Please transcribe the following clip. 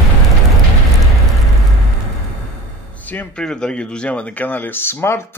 Всем привет, дорогие друзья, вы на канале Smart.